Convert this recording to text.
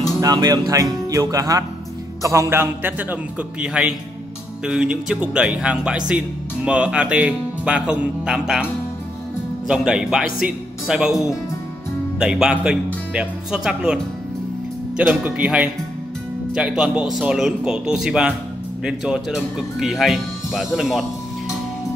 Đam mê âm thanh, yêu ca hát. Các Phong đang test chất âm cực kỳ hay từ những chiếc cục đẩy hàng bãi xịn MAT 3088, dòng đẩy bãi xịn Saiba U, đẩy 3 kênh đẹp xuất sắc luôn. Chất âm cực kỳ hay, chạy toàn bộ sò lớn của Toshiba nên cho chất âm cực kỳ hay và rất là ngọt.